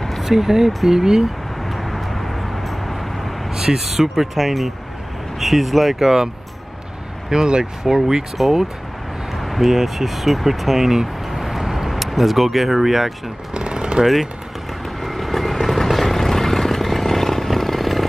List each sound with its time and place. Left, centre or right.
0.2 s speech: centre
1.7 s vehicle: centre
3.5 s speech: centre
3.9 s speech: centre
7.2 s speech: right
8.4 s speech: centre
9.4 s a sound: centre
9.7 s speech: centre
13.6 s a sound: right
15.0 s vehicle: centre